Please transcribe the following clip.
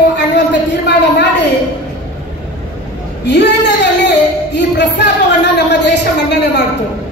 ಅನ್ನುವಂಥ ತೀರ್ಮಾನ ಮಾಡಿ UNನಲ್ಲಿ ಈ ಪ್ರಸ್ತಾಪವನ್ನ ನಮ್ಮ ದೇಶ ಮನ್ನಣೆ ಮಾಡ್ತು.